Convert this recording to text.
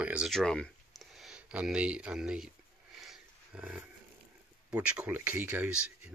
As a drum, and the what do you call it, key goes in.